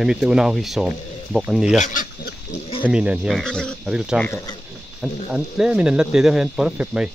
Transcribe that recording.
Hemi te unau hi 10 bawk an ni a, hemi nen hian a ril ṭam tawh. An tlemin an la te deuh hian perfect mai.